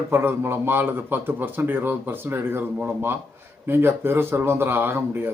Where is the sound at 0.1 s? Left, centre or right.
Right.